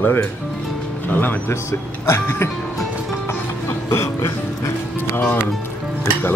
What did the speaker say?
Love it. Salah macam.